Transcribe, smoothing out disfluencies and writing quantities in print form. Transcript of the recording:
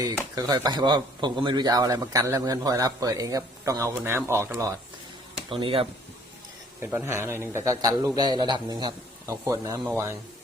ค่อยๆไปเพราะผมก็ไม่รู้จะเอาอะไรมากันแล้วเหมือนกันพอรับเปิดเองก็ต้องเอาน้ำออกตลอด ตรงนี้ก็ เป็นปัญหาหน่อยหนึงแต่ก็กันลูกได้ระดับหนึ่งครับ เอาขวดน้ำมาวาง